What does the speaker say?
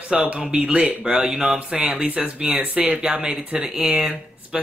Episode gonna be lit, bro. You know what I'm saying? At least that's being said, if y'all made it to the end, special.